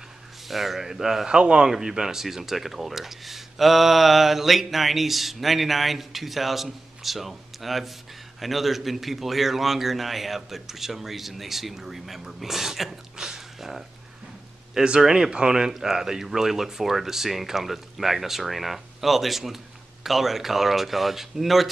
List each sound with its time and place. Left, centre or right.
0.5 s a man's voice: centre